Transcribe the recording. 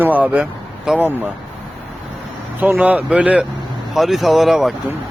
Abi. Tamam mı? Sonra böyle haritalara baktım.